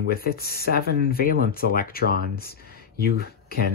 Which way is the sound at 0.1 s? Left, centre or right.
Left.